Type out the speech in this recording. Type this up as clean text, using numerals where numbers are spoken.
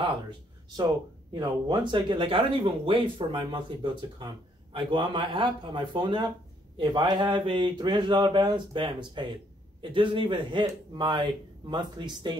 So, you know, once I get, like, I don't even wait for my monthly bill to come. I go on my app, on my phone app. If I have a $300 balance, bam, it's paid. It doesn't even hit my monthly statement.